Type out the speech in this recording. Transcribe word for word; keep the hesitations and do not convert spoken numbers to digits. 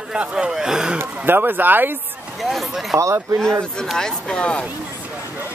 That was ice? Yes. All up in your... That was an ice block.